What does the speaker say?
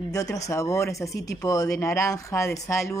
De otros sabores, así tipo de naranja, de salud.